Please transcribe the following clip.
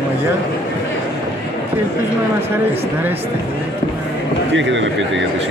Μαγιά και ελπίζουμε να σας αρέσει, να αρέσετε. Τι έχετε να πείτε για τη